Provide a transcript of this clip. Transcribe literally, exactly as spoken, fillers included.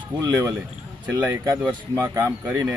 School લેવલે છેલ્લા એકાદ વર્ષમાં કામ કરીને.